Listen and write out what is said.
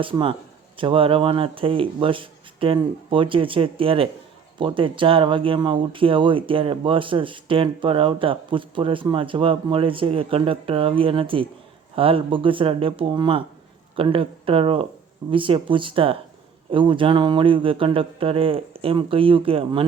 બસમાં જવા રવાના થઈ બસ સ્ટેન્ડ પહોંચે છે ત્યારે પોતે 4 વાગ્યામાં ઉઠ્યા હોય ત્યારે બસ જ સ્ટેન્ડ પર આવતા પૂછપરછમાં જવાબ મળે છે કે કંડક્ટર આવ્યા નથી. હાલ બગસરા ડેપોમાં કંડક્ટરો વિશે પૂછતા એવું જાણવા મળ્યું કે કંડક્ટરે એમ કહ્યું કે મને.